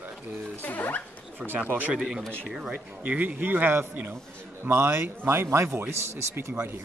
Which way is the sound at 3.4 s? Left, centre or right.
Right.